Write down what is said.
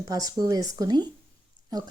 పసుపు వేసుకుని ఒక